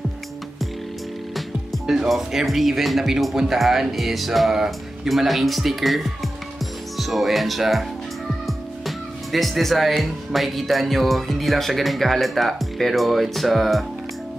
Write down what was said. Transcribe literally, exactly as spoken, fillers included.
Of every event na pinupuntahan is uh, yung malaking sticker. So, ayan siya. This design, makikita nyo, hindi lang siya ganun kahalata, pero it's a uh,